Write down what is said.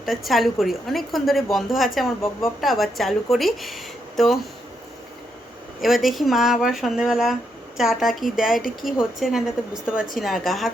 চালু করি। অনেকক্ষণ ধরে বন্ধ আছে আমার বকবকটা, আবার চালু করি। তো এবার দেখি মা আবার সন্ধেবেলা চাটা কি দেয়, এটা কি হচ্ছে এখানটাতে বুঝতে পারছি না। গা হাত।